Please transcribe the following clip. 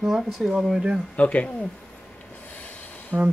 No, I can see it all the way down. Okay. I'm